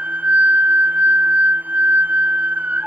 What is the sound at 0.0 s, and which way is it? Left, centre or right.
Music, right.